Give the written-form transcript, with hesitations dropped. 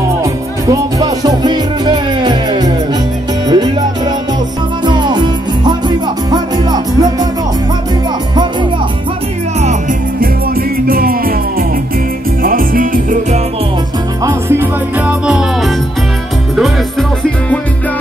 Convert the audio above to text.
Con pasos firmes. La promoción. Mano arriba, arriba, la mano, arriba, arriba, arriba. ¡Qué bonito! Así disfrutamos, así bailamos. Nuestros 50.